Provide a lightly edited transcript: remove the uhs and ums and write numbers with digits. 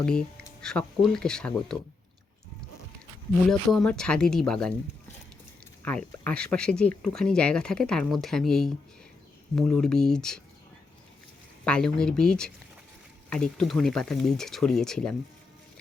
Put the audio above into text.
সকলকে স্বাগত। মূলত আমার ছাদেরই বাগান, আর আশপাশে যে একটুখানি জায়গা থাকে তার মধ্যে আমি এই মূলোর বীজ, পালংয়ের বীজ আর একটু ধনেপাতার বীজ ছড়িয়েছিলাম।